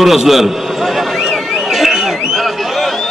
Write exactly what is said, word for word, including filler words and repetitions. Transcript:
Ko'rasizlar.